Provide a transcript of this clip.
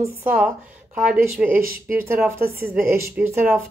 Sağ, kardeş ve eş bir tarafta, siz ve eş bir tarafta.